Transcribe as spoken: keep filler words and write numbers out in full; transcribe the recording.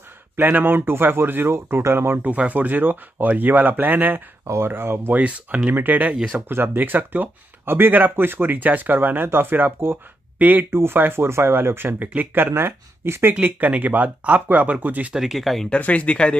Plan amount two five four zero, total amount two five four zero और ये वाला plan है और वॉइस अनलिमिटेड है, ये सब कुछ आप देख सकते हो। अभी अगर आपको इसको रिचार्ज करवाना है तो फिर आपको pay two five four five वाले ऑप्शन पे क्लिक करना है। इस पे क्लिक करने के बाद आपको यहाँ पर कुछ इस तरीके का इंटरफेस दिखाई देगा।